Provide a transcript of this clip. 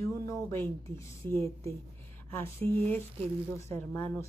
1:27. Así es, queridos hermanos.